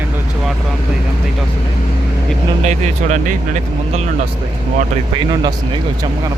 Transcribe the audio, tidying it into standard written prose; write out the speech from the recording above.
నుండి వచ్చి వాటర్ అంతా ఇదంతా ఇటు వస్తుంది. ఇటు నుండి అయితే చూడండి, ఇటు నుండి అయితే ముందల నుండి వస్తుంది వాటర్, ఇది పై నుండి వస్తుంది. చెమ్మ.